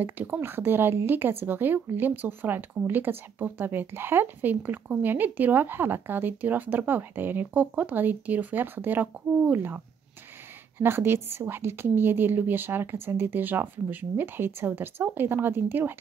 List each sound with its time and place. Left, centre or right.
0.0 s speech: right
10.8 s speech: right